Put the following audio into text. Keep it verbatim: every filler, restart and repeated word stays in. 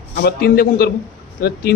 আবার তিন দিয়ে গুণ করবো, তাহলে তিন।